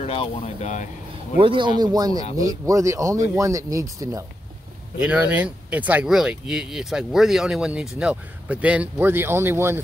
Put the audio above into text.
It out when I die. We're the only one that needs to know. You know what I mean? It's like, really, it's like we're the only one that needs to know. But then we're the only one.